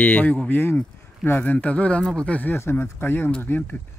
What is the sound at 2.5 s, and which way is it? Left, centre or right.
Speech, left.